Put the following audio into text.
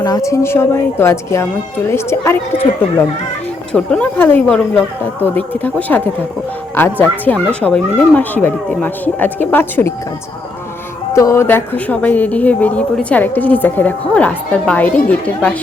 আছেন সবাই? তো আজকে আমার চলে এসেছে আরেকটা ছোট্ট ব্লগ, ছোট্ট না ভালোই বড় ব্লগটা, তো দেখতে থাকো, সাথে থাকো। আজ যাচ্ছি আমরা সবাই মিলে মাসি বাড়িতে, মাসির আজকে বাৎসরিক কাজ। তো দেখো সবাই রেডি হয়ে বেরিয়ে পড়েছে। আর একটা জিনিস দেখে দেখো, রাস্তার বাইরে গেটের পাশে।